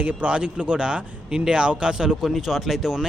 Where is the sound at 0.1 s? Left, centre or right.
Right.